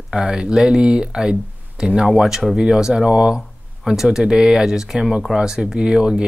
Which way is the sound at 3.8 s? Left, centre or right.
Centre.